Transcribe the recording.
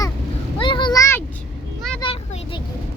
ওই লাইট মাথা হয়ে দেখি।